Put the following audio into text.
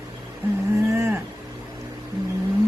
อ่า